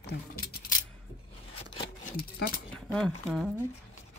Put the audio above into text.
Так. Вот так. Угу.